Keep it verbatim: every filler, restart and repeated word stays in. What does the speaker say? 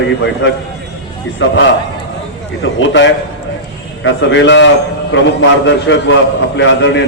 ही बैठक, ही सभा इथं होत आहे. या सभेला प्रमुख मार्गदर्शक व आपले आदरणीय.